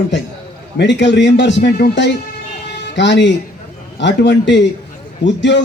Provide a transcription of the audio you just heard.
ఉంటాయి, medical reimbursement ఉంటాయి. కానీ అటువంటి ఉద్యోగ.